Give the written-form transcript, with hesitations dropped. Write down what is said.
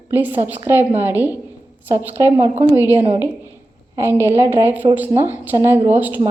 Please subscribe ಮಾಡಿ. Subscribe ಮಾಡ್ಕೊಂಡು video ನೋಡಿ. ಆ್ಯಂಡ್ ಎಲ್ಲ ಡ್ರೈ ಫ್ರೂಟ್ಸ್ನ ಚೆನ್ನಾಗಿ ರೋಸ್ಟ್.